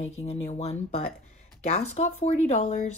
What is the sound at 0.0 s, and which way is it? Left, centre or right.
Speech, left.